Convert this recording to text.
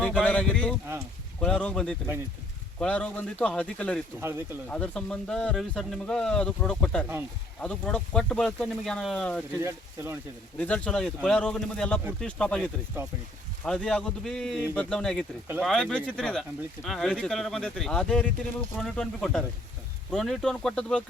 Colour ಆಗಿತ್ತು. ಕೊಳ ರೋಗ ಬಂದಿತ್ತು. ಬಂದಿತ್ತು. ಕೊಳ ರೋಗ ಬಂದಿತ್ತು, ಹಳದಿ ಕಲರ್ ಇತ್ತು. ಹಳದಿ ಕಲರ್. ಅದ್ರ ಸಂಬಂಧ ರವಿ ಸರ್ ನಿಮ್ಗೆ ಅದು ಪ್ರಾಡಕ್ಟ್ ಕೊಟ್ಟಾರೆ. ಹ್ಞೂ. ಅದು ಪ್ರಾಡಕ್ಟ್ ಕೊಟ್ಟ ಬಳಿಕ ನಿಮ್ಗೆ ಏನ ರಿಸಲ್ಟ್ ಚಲೋ ಅನಿಸಿದ್ರಿ. ರಿಸಲ್ಟ್ ಚಲೋ ಆಗೈತಿ. ಕೊಳ ರೋಗ ನಿಮ್ದು ಎಲ್ಲ ಪೂರ್ತಿ ಸ್ಟಾಪ್ ಆಗೈತ್ರಿ. ಸ್ಟಾಪ್ ಆಗೈತಿ. ಹಳದಿ ಆಗೋದು ಬಿ ಬದಲಾವಣೆ ಆಗೈತ್ರಿ. ಬಾಳ ಬಿಳಿಚಿತ್ರಿ ಇದ. ಬಿಳಿಚಿತ್ತು. ಹಳದಿ ಕಲರ್ ಬಂದೈತ್ರಿ. ಅದೇ ರೀತಿ ನಿಮಗೆ ಪ್ರೋನಿಟೋನ್ ಬಿ ಕೊಟ್ಟಾರೆ. ಪ್ರೋನಿಟೋನ್ ಕೊಟ್ಟದ ಬಳಿಕ.